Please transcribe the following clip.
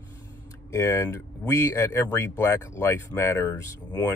And we at Every Black Life Matters want